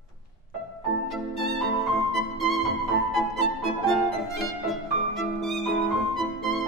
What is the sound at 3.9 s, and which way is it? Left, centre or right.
Violin, centre.